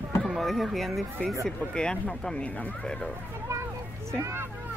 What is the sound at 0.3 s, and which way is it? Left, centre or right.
Speech, centre.